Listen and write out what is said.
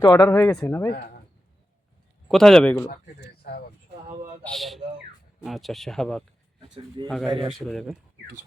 তো অর্ডার হয়ে গেছে না ভাই? কোথায় যাবে এগুলো? আচ্ছা, শাহবাগ, আগারগাঁও চলে যাবে।